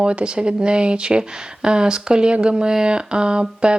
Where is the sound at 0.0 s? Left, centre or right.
Right.